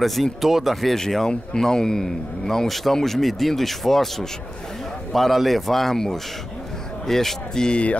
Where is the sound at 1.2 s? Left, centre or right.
Left.